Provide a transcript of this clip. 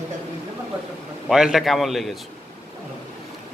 অয়েলটা কেমন লেগেছে?